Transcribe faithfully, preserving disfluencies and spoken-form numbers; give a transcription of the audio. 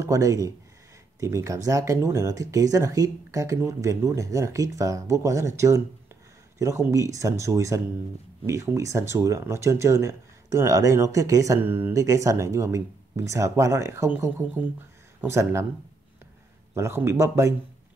Qua đây thì thì mình cảm giác cái nút này nó thiết kế rất là khít, các cái nút viền nút này rất là khít và vuốt qua rất là trơn, chứ nó không bị sần sùi sần bị không bị sần sùi đó, nó trơn trơn đấy. Tức là ở đây nó thiết kế sần thiết kế sần này, nhưng mà mình mình sờ qua nó lại không không không không không sần lắm và nó không bị bấp bênh.